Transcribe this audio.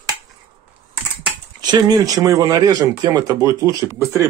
Чем мельче мы его нарежем, тем это будет лучше. Быстрее